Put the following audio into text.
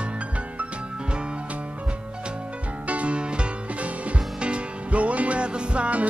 Going where the sun.